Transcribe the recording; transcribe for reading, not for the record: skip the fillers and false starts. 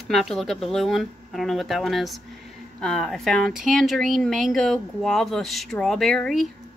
I'm gonna have to look up the blue one. I don't know what that one is. I found tangerine, mango, guava, strawberry.